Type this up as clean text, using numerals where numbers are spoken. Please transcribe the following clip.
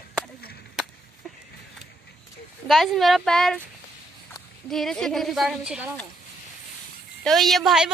Guys मेरा पैर धीरे से धीरे से। तो ये भाई।